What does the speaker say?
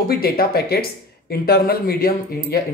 भी data packets internal medium या।